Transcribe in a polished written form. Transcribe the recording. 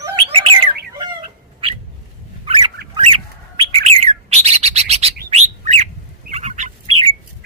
(no speech)